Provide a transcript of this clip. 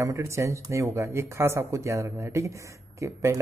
Change नहीं होगा, ये खास आपको ध्यान रखना है, ठीक है। कि पहला।